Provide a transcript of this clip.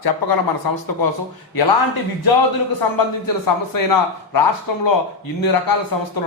చెప్పగలం మన సంస్థ కోసం. ఎలాంటి విద్యార్థులకు సంబంధించిన సమస్య అయినా రాష్ట్రంలో ఇన్ని రకాల సంస్థలు.